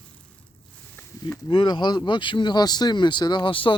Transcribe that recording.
Böyle bak şimdi hastayım mesela. Hasta.